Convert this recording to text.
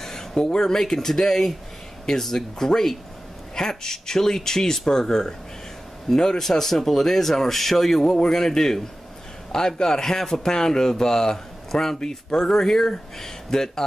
What we're making today is the great Hatch Chili Cheeseburger. Notice how simple it is. I'm going to show you what we're going to do. I've got half a pound of ground beef burger here that